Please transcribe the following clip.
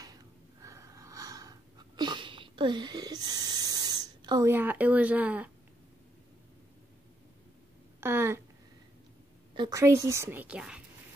Oh yeah, it was a crazy snake, yeah.